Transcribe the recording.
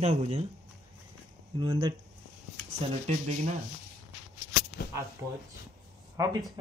କହୁଛେଁ, ଇନୁ ଏନ୍ତା ସେଲୋ ଟେପ୍ ଦେଇକିନା ଆଗ୍ ପଛ୍, ଆଉ କିଛି।